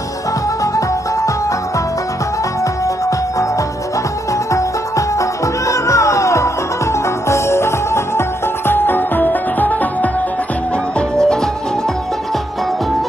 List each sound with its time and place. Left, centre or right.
2.6 s music: left
4.5 s music: left
11.0 s music: centre